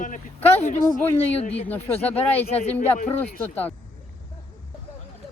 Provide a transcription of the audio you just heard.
Кожному больно і обідно, що забирається земля просто так.